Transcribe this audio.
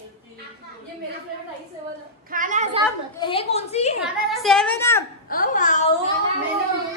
ये मेरे favourite I seven. खाना सब। ये कौन सी है? 7 up. Oh wow. मैंने।